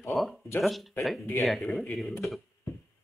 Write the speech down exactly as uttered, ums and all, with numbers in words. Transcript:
or just type deactivate, it will do.